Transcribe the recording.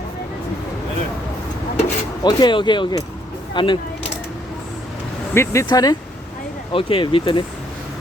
โอเค โอเค โอเค อันหนึ่ง Bir tane. โอเค bir tane.